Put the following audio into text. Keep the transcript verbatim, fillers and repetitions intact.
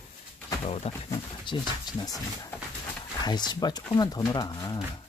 신발보다 표면까지 잘 지났습니다. 아이, 신발 조금만 더 놀아.